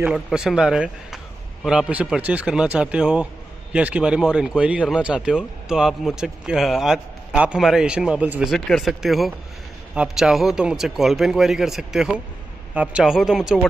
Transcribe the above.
ये लॉट पसंद आ रहा है और आप इसे परचेज़ करना चाहते हो या इसके बारे में और इंक्वायरी करना चाहते हो तो आप मुझसे आज आप हमारा Asian marbles visit कर सकते हो। आप चाहो तो मुझसे कॉल पे इंक्वायरी कर सकते हो, आप चाहो तो मुझसे।